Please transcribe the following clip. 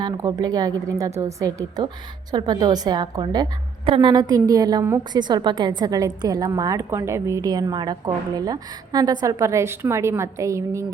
ನನಗೆ ಒಬ್ಳಿಗೆ ಆಗಿದ್ದರಿಂದ ದೋಸೆ ಇಟ್ಟಿತ್ತು, ಸ್ವಲ್ಪ ದೋಸೆ ಹಾಕ್ಕೊಂಡೆ. ನಂತರ ನಾನು ತಿಂಡಿ ಎಲ್ಲ ಮುಗಿಸಿ ಸ್ವಲ್ಪ ಕೆಲಸಗಳಿತ್ತು, ಎಲ್ಲ ಮಾಡಿಕೊಂಡೆ. ವೀಡಿಯೋನ ಮಾಡೋಕ್ಕೆ ಹೋಗಲಿಲ್ಲ. ನಂತರ ಸ್ವಲ್ಪ ರೆಸ್ಟ್ ಮಾಡಿ ಮತ್ತೆ ಈವ್ನಿಂಗ್.